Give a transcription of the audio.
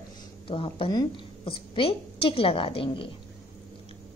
तो अपन उस पर टिक लगा देंगे।